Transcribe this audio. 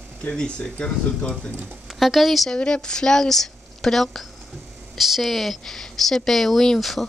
¿Qué dice? ¿Qué resultado tenés? Acá dice grep flags proc C CPU info.